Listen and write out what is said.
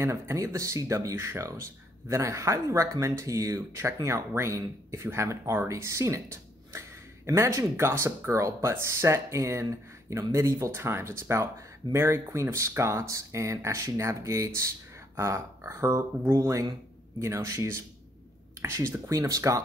Of any of the CW shows, then I highly recommend to you checking out Reign if you haven't already seen it. Imagine Gossip Girl, but set in, medieval times. It's about Mary, Queen of Scots, and as she navigates her ruling, she's the Queen of Scotland.